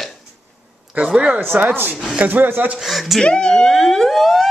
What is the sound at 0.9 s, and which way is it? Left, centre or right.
Speech, right.